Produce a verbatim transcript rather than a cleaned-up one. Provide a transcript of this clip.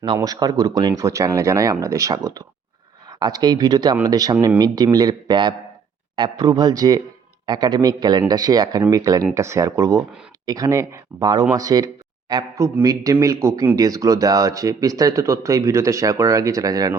নমস্কার, গুরুকুল ইনফো চ্যানেলে জানাই আপনাদের স্বাগত। আজকে এই ভিডিওতে আপনাদের সামনে মিড ডে মিলের প্যাপ অ্যাপ্রুভাল যে একাডেমিক ক্যালেন্ডার, সেই একাডেমিক ক্যালেন্ডারটা শেয়ার করব। এখানে বারো মাসের approve mid day meal cooking ডেজগুলো দেওয়া আছে। বিস্তারিত তথ্য এই ভিডিওতে শেয়ার করার আগে যারা যারা।